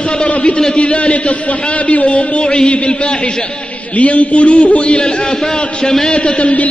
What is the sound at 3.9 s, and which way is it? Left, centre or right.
A man's voice, left.